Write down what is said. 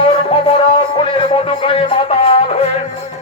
ভ্রমরা ফুলের মধু গায়ে মাতাল হয়ে।